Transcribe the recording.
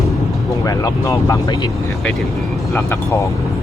วงแหวนรอบนอกบางปะอินเนี่ยไปถึงลำตะคอง